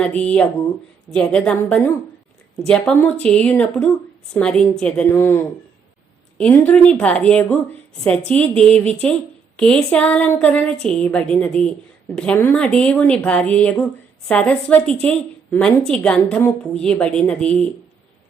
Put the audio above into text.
అగు జగదంబను జపము చేయునప్పుడు స్మరించెదను. ఇంద్రుని భార్యగు శచీదేవిచే కేశాలంకరణ చేయబడినది. బ్రహ్మదేవుని భార్యయగు సరస్వతిచే మంచి గంధము పూయబడినది.